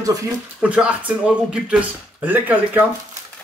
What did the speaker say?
So viel. Und für 18 Euro gibt es lecker, lecker.